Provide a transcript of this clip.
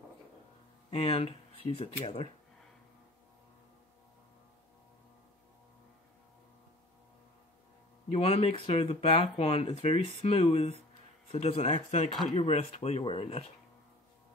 And fuse it together. You want to make sure the back one is very smooth so it doesn't accidentally cut your wrist while you're wearing it.